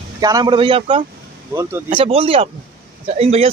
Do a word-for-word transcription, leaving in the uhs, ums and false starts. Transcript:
क्या नाम बड़े भैया आपका? बोल तो दिए। अच्छा बोल दिया आपने। अच्छा इन भैया।